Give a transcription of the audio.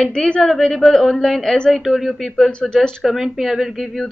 And these are available online as I told you people, so just comment me, I will give you